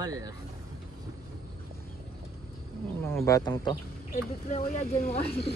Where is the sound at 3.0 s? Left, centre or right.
Centre.